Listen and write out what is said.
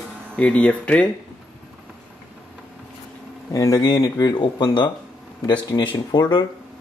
ADFTray, and again it will open the destination folder.